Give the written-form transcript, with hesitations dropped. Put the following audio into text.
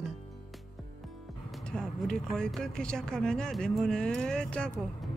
자, 물이 거의 끓기 시작하면은 레몬을 짜고.